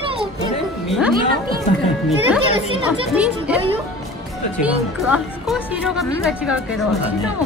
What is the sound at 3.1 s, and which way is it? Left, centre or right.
Speech, centre.